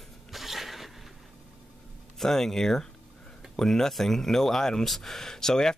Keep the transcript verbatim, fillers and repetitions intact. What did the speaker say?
thing here with nothing, no items. So we have